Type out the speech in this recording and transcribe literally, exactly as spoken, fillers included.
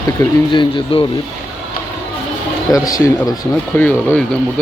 Tıkır ince ince doğrayıp her şeyin arasına koyuyorlar. O yüzden burada.